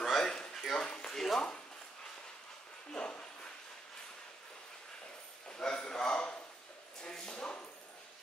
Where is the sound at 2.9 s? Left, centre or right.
Centre.